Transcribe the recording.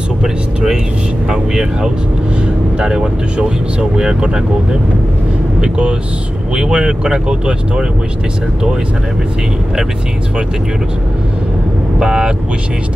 Super strange and weird house that I want to show him, so we are gonna go there because we were gonna go to a store in which they sell toys and everything is for 10 euros, but we changed.